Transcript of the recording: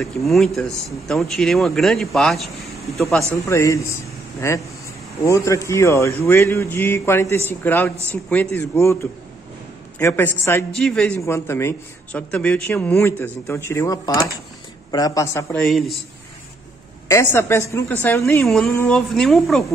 Aqui muitas, então tirei uma grande parte e tô passando para eles, né? Outra aqui, ó, joelho de 45 graus de 50 esgoto. É uma peça que sai de vez em quando também, só que também eu tinha muitas, então eu tirei uma parte para passar para eles. Essa peça que nunca saiu nenhuma, não houve nenhuma procura.